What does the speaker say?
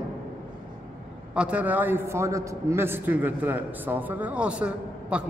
Atëherë ai falet mes këtyre tre safeve ose pak.